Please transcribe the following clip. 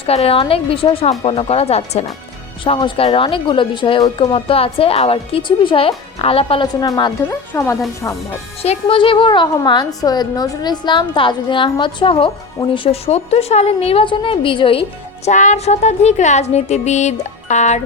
সংস্কারের অনেক বিষয় সম্পন্ন করা যাচ্ছে না। সংস্কারের অনেকগুলো বিষয়ে ঐকমত্য আছে, আবার কিছু বিষয়ে আলাপ আলোচনার মাধ্যমে সমাধান সম্ভব। শেখ মুজিবুর রহমান, সৈয়দ নজরুল ইসলাম, তাজউদ্দীন আহমদ সহ 1970 সালের নির্বাচনে বিজয়ী 4 শতাধিক রাজনীতিবিদ আর